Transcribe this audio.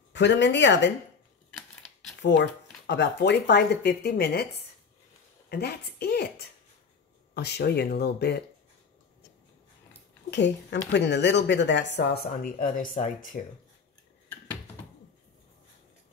Put them in the oven for about 45 to 50 minutes, and that's it. I'll show you in a little bit. Okay, I'm putting a little bit of that sauce on the other side too.